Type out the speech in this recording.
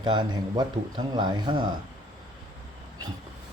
กาลแห่งวัตถุทั้งหลายห้า